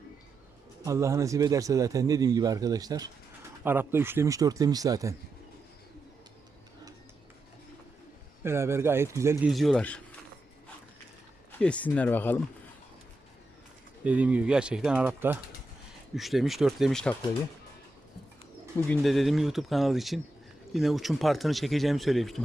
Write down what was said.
Allah nasip ederse zaten dediğim gibi arkadaşlar. Arap da üçlemiş dörtlemiş zaten. Beraber gayet güzel geziyorlar. Gezsinler bakalım. Dediğim gibi gerçekten Arap da üçlemiş dörtlemiş taklayı. Bugün de dedim YouTube kanalı için yine uçum partını çekeceğimi söylemiştim.